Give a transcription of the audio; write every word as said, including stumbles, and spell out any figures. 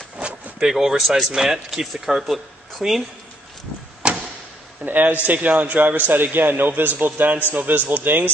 Big oversized mat to keep the carpet clean. And as you take it down on the driver's side again, no visible dents, no visible dings.